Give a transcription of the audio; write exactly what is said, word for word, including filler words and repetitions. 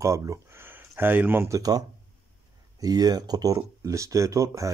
قابله. هاي المنطقة هي قطر ال stator. هاي.